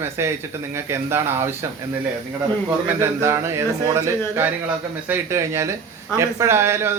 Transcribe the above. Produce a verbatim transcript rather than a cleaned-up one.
Message അയച്ചിട്ട് നിങ്ങൾക്ക് എന്താണ് ആവശ്യം എന്നില്ലേ, നിങ്ങളുടെ റിക്വയർമെന്റ് എന്താണ്, ഏത് മോഡൽ കാര്യങ്ങളൊക്കെ മെസ്സേജ് ഇട്ട് കഴിഞ്ഞാൽ എപ്പോഴായാലും അത്.